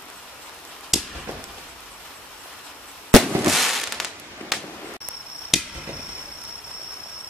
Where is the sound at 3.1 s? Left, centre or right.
Centre.